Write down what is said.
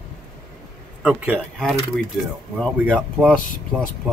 Okay, how did we do? Well, we got plus, plus, plus.